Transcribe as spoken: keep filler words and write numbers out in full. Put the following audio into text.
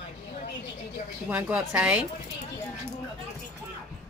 You wanna go outside?